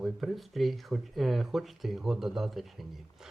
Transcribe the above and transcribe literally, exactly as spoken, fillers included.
Пристрій, хоч, е, хочете його додати чи ні.